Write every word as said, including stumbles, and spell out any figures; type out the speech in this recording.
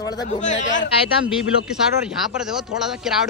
थोड़ा सा घूमने के आए थे हम बी ब्लॉक के साथ, और यहाँ पर देखो थोड़ा सा क्राउड।